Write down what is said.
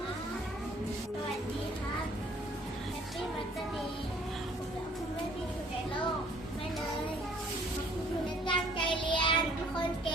สวัสดีครับ Happy Mother's Day ผมรักคุณแม่ที่สุดในโลกไม่เลย คุณตั้งใจเรียนเป็นคนเก่ง